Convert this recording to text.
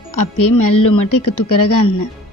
අපේ මැල්ලුමට එකතු කරගන්න.